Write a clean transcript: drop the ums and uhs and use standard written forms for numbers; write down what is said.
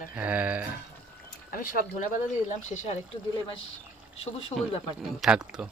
হ্যাঁ, আমি সব ধনেপাতা দিয়ে দিলাম, শেষে আরেকটু দিলে বেশ সবুজ সবুজ ব্যাপারটা থাকতো।